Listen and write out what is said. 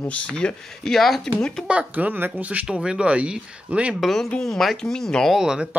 Pronuncia. E arte muito bacana, né? Como vocês estão vendo aí, lembrando um Mike Mignola, né?